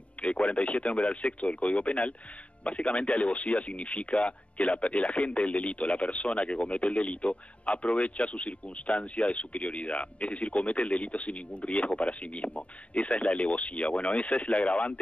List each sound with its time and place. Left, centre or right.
0.2 s speech: left